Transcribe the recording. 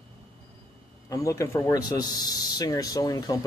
I'm looking for where it says Singer Sewing Company.